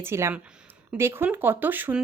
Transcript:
ছিলাম। দেখুন কত সুন্দর।